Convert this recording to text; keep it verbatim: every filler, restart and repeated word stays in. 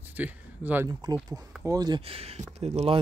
Zadnju klupu ovdje, te dolazi.